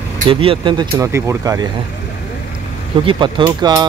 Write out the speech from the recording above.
ये भी अत्यंत चुनौतीपूर्ण कार्य है, क्योंकि पत्थरों का